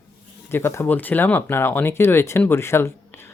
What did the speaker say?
যে কথা বলছিলাম, আপনারা অনেকেই রয়েছেন বরিশাল।